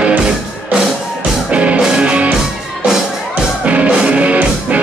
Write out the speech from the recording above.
(no speech)